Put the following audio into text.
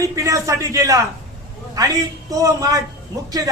पिण्यासाठी गेला आणि तो माठ मुख्य.